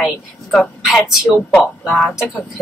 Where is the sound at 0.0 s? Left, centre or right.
Centre.